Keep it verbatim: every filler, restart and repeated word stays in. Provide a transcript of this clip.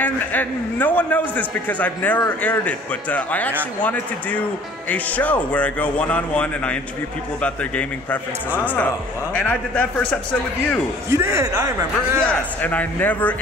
And, and no one knows this because I've never aired it, but uh, I actually Yeah. wanted to do a show where I go one-on-one and I interview people about their gaming preferences and stuff. Oh, well. And I did that first episode with you. You did, I remember. Yeah. Yes, and I never